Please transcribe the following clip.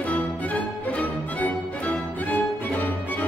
(no speech)